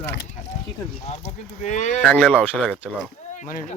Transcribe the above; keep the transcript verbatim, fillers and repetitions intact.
অ্যাংলে লাও, সেরা গেছে লাও। মানে।